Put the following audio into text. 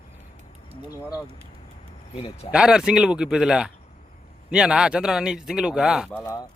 3 வாரம் ஆகுது. மீன் வச்சா. யார் யார் சிங்கிள் புக் இப்போ இதில்? நீயாண்ணா சந்திரனா, நீ சிங்கிள் புக்கா? பாலா.